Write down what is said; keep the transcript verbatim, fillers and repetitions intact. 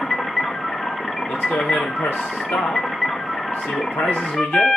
Let's go ahead and press stop. See what prizes we get.